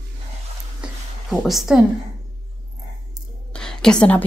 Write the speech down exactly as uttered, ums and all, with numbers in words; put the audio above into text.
Wo ist denn? Gestern habe